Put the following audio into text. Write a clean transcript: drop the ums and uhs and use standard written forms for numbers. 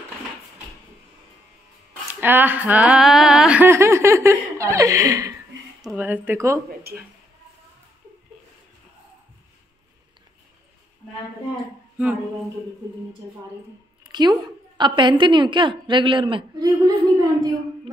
आहा बस देखो। मैं पता है साड़ी पहन के बिल्कुल भी नहीं चल पा रही थी। क्यों, आप पहनते नहीं हो क्या रेगुलर में? रेगुलर नहीं पहनती हूँ।